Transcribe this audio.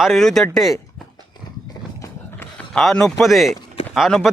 6:28, 6:30, 6:30.